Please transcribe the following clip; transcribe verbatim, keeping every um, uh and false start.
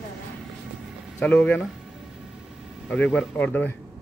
चालू हो गया ना। अब एक बार और दबाए।